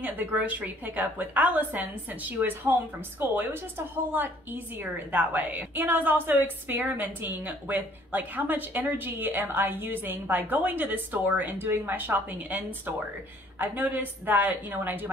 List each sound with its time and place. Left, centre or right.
0.0 s a woman's voice: right